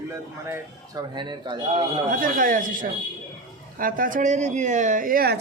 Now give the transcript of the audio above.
এগুলো মানে সব হ্যান্ডের কাজ আছে এগুলো। হাতের কাজ আছে সব। আর তাছাড়া এর এ আছে।